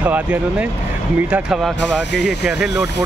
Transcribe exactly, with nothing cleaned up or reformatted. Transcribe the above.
खवा दिया उन्होंने, मीठा खवा खवा के ये कह रहे लोट पोट।